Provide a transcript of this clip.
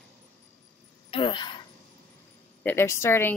that they're starting